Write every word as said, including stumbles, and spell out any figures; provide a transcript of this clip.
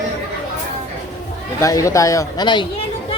Ikot tayo, ikot tayo. Nanay.